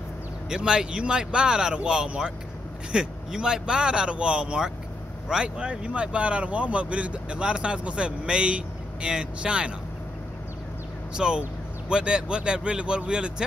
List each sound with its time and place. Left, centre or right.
0.5 s speech: centre
11.1 s speech: centre